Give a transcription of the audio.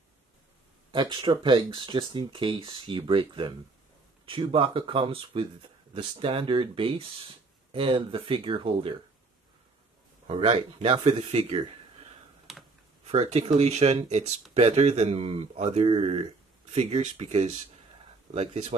Extra pegs just in case you break them. Chewbacca comes with the standard base and the figure holder. Alright, now for the figure. For articulation, it's better than other figures because like this one.